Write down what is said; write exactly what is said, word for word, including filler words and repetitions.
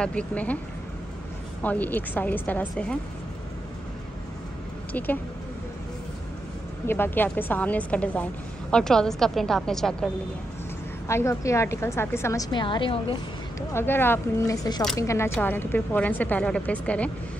Fabric में है और ये एक साइड इस तरह से है, ठीक है। ये बाकी आपके सामने इसका डिज़ाइन और ट्राउज़र्स का प्रिंट आपने चेक कर लिया है। I hope कि आर्टिकल्स आपके समझ में आ रहे होंगे। तो अगर आप इनमें से शॉपिंग करना चाह रहे हैं तो फिर फ़ौरन से पहले ऑर्डर प्लेस करें।